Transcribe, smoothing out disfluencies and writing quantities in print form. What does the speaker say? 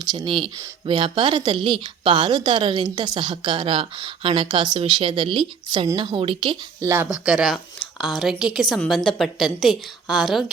ಸೂಚನೆ. ವ್ಯಾಪಾರದಲ್ಲಿ ಪಾಲುದಾರರಿಂದ ಸಹಕಾರ. ಹಣಕಾಸು ವಿಷಯದಲ್ಲಿ ಸಣ್ಣ ಹೂಡಿಕೆ ಲಾಭಕರ. ಆರೋಗ್ಯಕ್ಕೆ ಸಂಬಂಧಪಟ್ಟಂತೆ ಆರೋಗ್ಯ.